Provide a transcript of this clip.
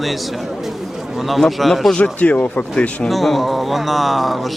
Вона вважає, На пожиттєво фактично. Ну, да? вона.